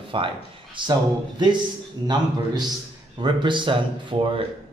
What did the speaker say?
5. So these numbers represent for